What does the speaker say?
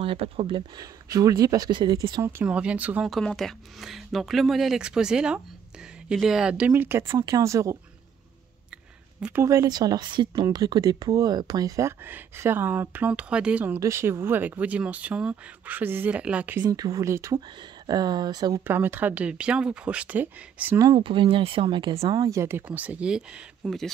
Il n'y a pas de problème. Je vous le dis parce que c'est des questions qui me reviennent souvent en commentaire. Donc le modèle exposé là, il est à 2415 €. Vous pouvez aller sur leur site, donc bricodépôt.fr, faire un plan 3D donc de chez vous avec vos dimensions. Vous choisissez la cuisine que vous voulez et tout. Ça vous permettra de bien vous projeter. Sinon, vous pouvez venir ici en magasin, il y a des conseillers. Vous mettez